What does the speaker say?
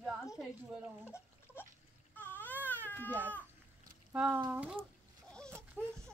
بیا، تی دورم. بیا. ها.